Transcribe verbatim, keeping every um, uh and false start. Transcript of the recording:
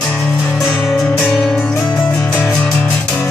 (no speech)